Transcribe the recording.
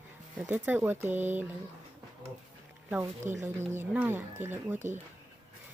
Lawv twb txawj ua ces lawv laus ces lawv nyiam nyiam noj yom, ces lawv ua ces.